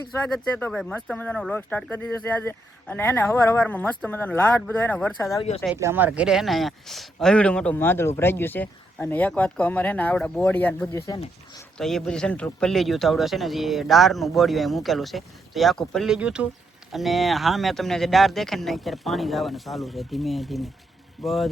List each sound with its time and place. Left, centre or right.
0.3 s speech: centre
5.6 s speech: centre